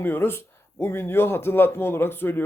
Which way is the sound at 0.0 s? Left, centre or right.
Left.